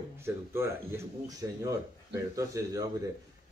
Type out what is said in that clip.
Seductora, i és un senyor per tots els llocs, vull dir,